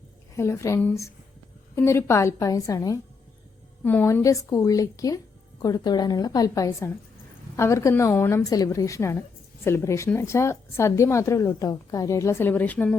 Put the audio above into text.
Hello friends, ഇന്നൊരു പാൽപ്പായസമാണേ. മോന്റെ സ്കൂളിലേക്ക് കൊടുത്തുവിടാനുള്ള പാൽപ്പായസമാണ്. അവർക്കിന്ന് ഓണം സെലിബ്രേഷനാണ്. സെലിബ്രേഷൻ എന്ന് വെച്ചാൽ സദ്യ മാത്രമേ ഉള്ളൂ കേട്ടോ, കാര്യമായിട്ടുള്ള സെലിബ്രേഷനൊന്നും.